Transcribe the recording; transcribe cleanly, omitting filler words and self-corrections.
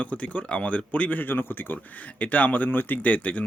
ক্ষতিকর, আমাদের পরিবেশের জন্য ক্ষতিকর। এটা আমাদের নৈতিক দায়িত্ব। একজন।